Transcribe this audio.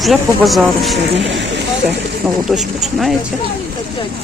Вже по базару сьогодні. Все, знову дощ починається.